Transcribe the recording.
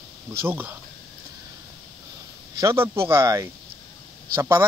Busog. Shoutout po kay sa.